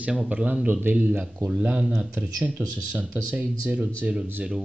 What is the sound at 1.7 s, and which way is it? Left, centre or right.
Speech, right.